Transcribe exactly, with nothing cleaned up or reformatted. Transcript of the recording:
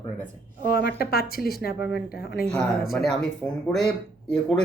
আপনার কাছে। ও, আমারটা পাচ্ছিলিস না অ্যাপয়েন্টমেন্টটা অনেক দিন হয়েছে। হ্যাঁ, মানে আমি ফোন করে ইয়ে করে।